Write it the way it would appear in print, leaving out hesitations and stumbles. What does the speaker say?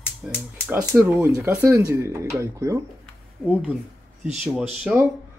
네, 이렇게 가스로 이제 가스레인지가 있고요. 오븐, dishwasher.